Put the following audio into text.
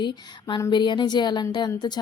మనం బిర్యానీ చేయాలంటే అంత.